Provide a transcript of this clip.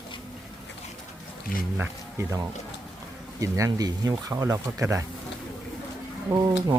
นะพี่น้อง กินอย่างดี หิวข้าวแล้วก็ได้ โอ้ เงา